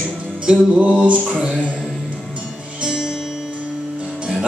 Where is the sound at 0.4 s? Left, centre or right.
Right.